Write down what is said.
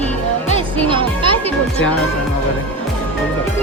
काय सिंह काय ते बोलतात? सिंहासन वगैरे. बघू शकता.